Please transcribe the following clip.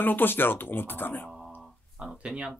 に落としてやろうと思ってたのよ。テニアン。